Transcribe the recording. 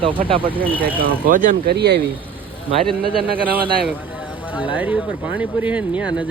તો ફટાફટ છે ને કંઈક ભોજન કરી આવી. મારી નજર ન કરાવવા આવે લારી ઉપર પાણીપુરી છે ને, ત્યાં નજર.